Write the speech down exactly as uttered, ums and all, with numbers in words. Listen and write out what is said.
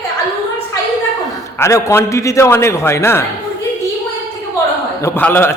আলুগুলোর size দেখো না। আরে কোয়ান্টিটিতে অনেক হয় না। মুরগির ডিমও এর থেকে বড় হয়। ভালো।